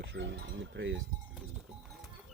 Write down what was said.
Що неприязнь, щось таке.